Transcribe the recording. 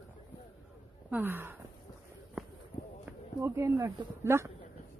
Ah. Okay na. La.